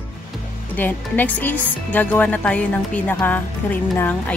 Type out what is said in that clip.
Then, next is, gagawa na tayo ng pinaka-cream ng